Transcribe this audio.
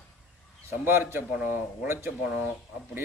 சம்பாரித்த பணம், உழைச்ச பணம் அப்படியே.